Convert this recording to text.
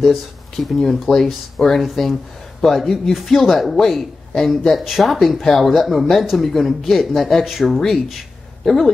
This keeping you in place or anything, but you feel that weight and that chopping power, that momentum you're going to get, and that extra reach. It really